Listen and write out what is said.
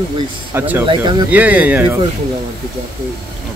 আচ্ছা, লাইক আমি প্রেফার করলাম আর কি যে আপনি।